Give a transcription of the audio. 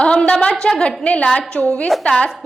अहमदाबादच्या घटनेला 24 तास.